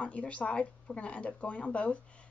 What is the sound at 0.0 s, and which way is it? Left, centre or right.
A woman's voice, left.